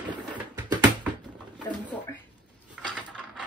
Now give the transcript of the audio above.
等会儿。